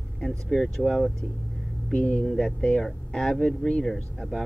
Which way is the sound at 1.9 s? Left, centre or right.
Centre.